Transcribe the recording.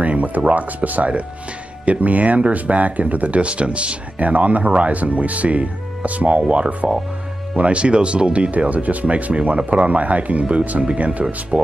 With the rocks beside it. It meanders back into the distance, and on the horizon we see a small waterfall. When I see those little details, it just makes me want to put on my hiking boots and begin to explore.